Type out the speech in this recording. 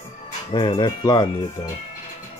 Man, that fly knit though.